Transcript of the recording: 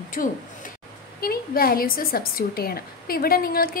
2. ഇനി values substitute ചെയ്യണം. അപ്പോൾ ഇവിടെ നിങ്ങൾക്ക്